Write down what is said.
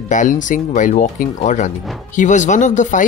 Balancing while walking or running. He was one of the 5